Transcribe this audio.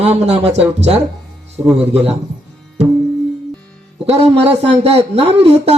राम नामाचा उच्चार सुरू होत गेला. तुकाराम महाराज सांगतायत, नाम घेता.